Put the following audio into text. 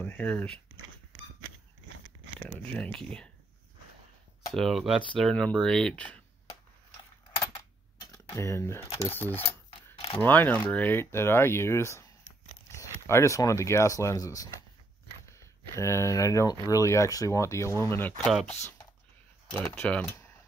Here's kind of janky. So that's their number 8. And this is my number 8 that I use. I just wanted the gas lenses. And I don't really actually want the Illumina cups. But